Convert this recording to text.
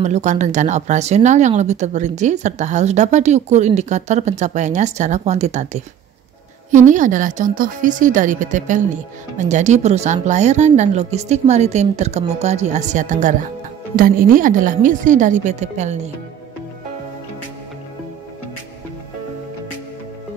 Memerlukan rencana operasional yang lebih terperinci serta harus dapat diukur indikator pencapaiannya secara kuantitatif. Ini adalah contoh visi dari PT Pelni, menjadi perusahaan pelayaran dan logistik maritim terkemuka di Asia Tenggara. Dan ini adalah misi dari PT Pelni.